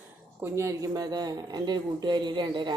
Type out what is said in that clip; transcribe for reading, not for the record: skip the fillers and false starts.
കുഞ്ഞായിരിക്കുമ്പോൾ അത് എന്റെ ഒരു കൂട്ടുകാരിയുടെ ഉണ്ട്.